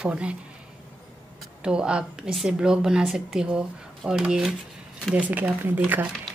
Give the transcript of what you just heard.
Phone है, तो आप इससे ब्लॉग बना सकते हो। और ये जैसे कि आपने देखा।